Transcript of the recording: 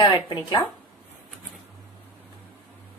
Add பண்ணிக்கலாம்.